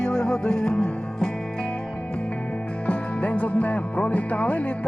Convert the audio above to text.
Години. День за днем пролітали літа.